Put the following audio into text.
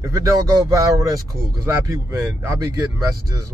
If it don't go viral, that's cool. Because a lot of people I be getting messages.